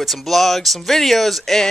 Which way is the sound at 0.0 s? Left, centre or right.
Centre.